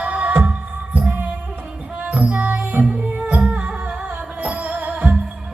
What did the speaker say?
เส้นทางใจพระเบลอ